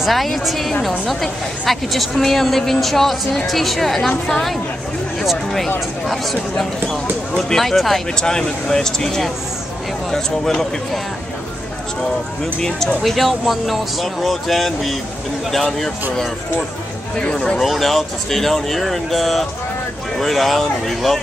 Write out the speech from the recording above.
Anxiety, no nothing. I could just come here and live in shorts and a t-shirt and I'm fine. It's great. Absolutely wonderful. Would be a perfect My type. Retirement place, TJ. Yes, it would. That's what we're looking for. Yeah. So we'll be in touch. We don't want no Love snow. Roatan. We've been down here for our fourth year in a row now to stay down here, and it's a great island. We love